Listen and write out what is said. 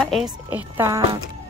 Es esta.